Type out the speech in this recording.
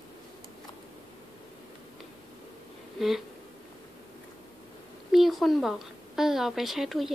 นะ มีคนบอก เอาไปแช่ตู้เย็น